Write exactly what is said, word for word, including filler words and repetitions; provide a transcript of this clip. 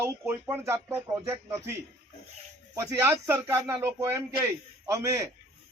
આવું કોઈ પણ જાતનો પ્રોજેક્ટ નથી. પછી આ જ સરકારના લોકો એમ કે અમે.